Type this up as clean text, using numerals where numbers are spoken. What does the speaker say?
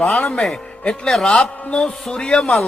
રાણ મેં એટલે રાતનો સૂર્યમાં.